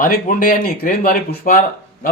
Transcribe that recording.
माणिक पुंडे यांनी क्रेनद्वारे पुष्पहार.